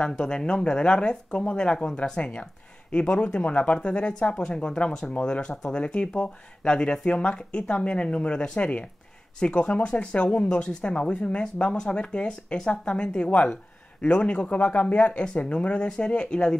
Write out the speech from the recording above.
Tanto del nombre de la red como de la contraseña. Y por último, en la parte derecha, pues encontramos el modelo exacto del equipo, la dirección MAC y también el número de serie. Si cogemos el segundo sistema Wi-Fi Mesh, vamos a ver que es exactamente igual. Lo único que va a cambiar es el número de serie y la